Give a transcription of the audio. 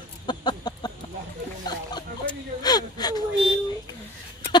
How are you?